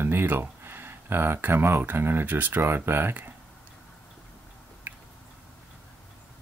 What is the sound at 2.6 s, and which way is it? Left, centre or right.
Speech, right.